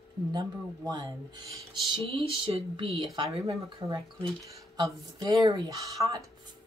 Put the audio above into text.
Number one, she should be, if I remember correctly, a very hot,